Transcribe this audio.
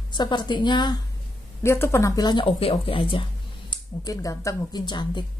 Sepertinya dia tuh penampilannya oke-oke aja. Mungkin ganteng, mungkin cantik.